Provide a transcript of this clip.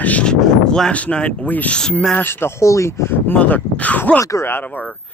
Last night we smashed the holy mother trucker out of our